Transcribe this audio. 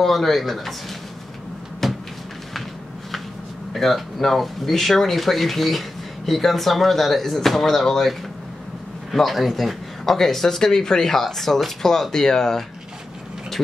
Under 8 minutes. No, be sure when you put your heat gun somewhere that it isn't somewhere that will like melt anything. Okay, so it's gonna be pretty hot. So let's pull out the